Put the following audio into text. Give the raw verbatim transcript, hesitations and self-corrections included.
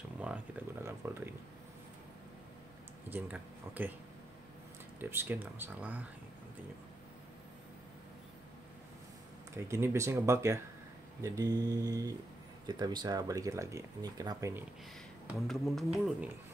Semua kita gunakan folder ini. Izinkan. Oke. Deep scan nggak masalah. Continue. Kayak gini biasanya ngebug ya. Jadi kita bisa balikin lagi. Ini kenapa ini mundur-mundur mulu nih?